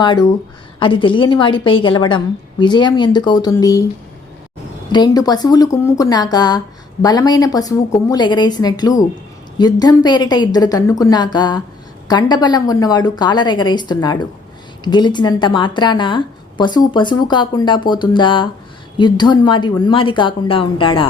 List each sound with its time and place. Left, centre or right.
0.0 s a woman's voice: centre
4.9 s a woman's voice: centre